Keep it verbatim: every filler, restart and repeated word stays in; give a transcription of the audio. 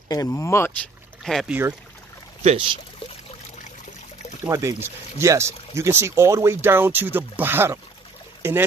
And much happier fish. Look at my babies. Yes, you can see all the way down to the bottom. And that's